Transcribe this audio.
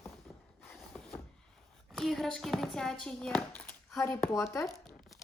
Іграшки дитячі є. Гаррі Поттер.